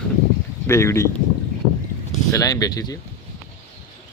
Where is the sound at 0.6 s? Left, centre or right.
Centre.